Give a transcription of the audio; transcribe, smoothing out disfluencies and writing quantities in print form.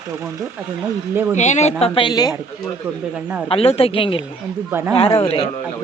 ತಗೊಂಡು ಅದನ್ನು ಇಲ್ಲೇ ಒಂದು ಬನ ಏನಾಯ್ತು ಪಾಪ ಅಂತ ಇದೆ, ಇಲ್ಲಿ? ಹರಕೆ ಗೊಂಬೆಗಳನ್ನ ಅಲ್ಲೂ ತೆಗಿಯಂಗಿಲ್ಲ. ಒಂದು ಬನ ಯಾರವ್ರೆ? ಮಾಡಿದ್ದಾರೆ. ಅದ್ರ.